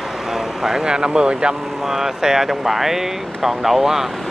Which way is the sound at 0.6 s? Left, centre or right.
Centre.